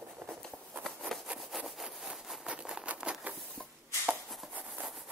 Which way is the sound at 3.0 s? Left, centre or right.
Centre.